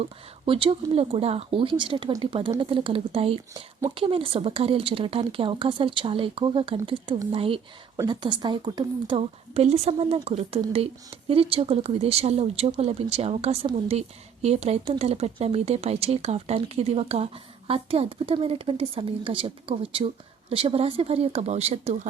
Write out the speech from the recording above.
ఉద్యోగంలో కూడా ఊహించినటువంటి పదోన్నతులు కలుగుతాయి. ముఖ్యమైన శుభకార్యాలు జరగటానికి అవకాశాలు చాలా ఎక్కువగా కనిపిస్తూ ఉన్నాయి. ఉన్నత స్థాయి కుటుంబంతో పెళ్లి సంబంధం కుదురుతుంది. నిరుద్యోగులకు విదేశాల్లో ఉద్యోగం లభించే అవకాశం ఉంది. ఏ ప్రయత్నం తలపెట్టినా మీదే పైచేయి కావటానికి ఇది ఒక అత్యద్భుతమైనటువంటి సమయంగా చెప్పుకోవచ్చు. వృషభ రాశి వారి యొక్క భవిష్యత్తు.